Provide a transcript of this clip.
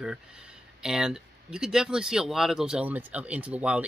And you could definitely see a lot of those elements of Into the Wild.